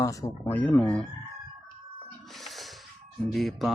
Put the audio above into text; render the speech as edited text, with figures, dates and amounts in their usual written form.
Aso ko ngayon, oh. Hindi pa.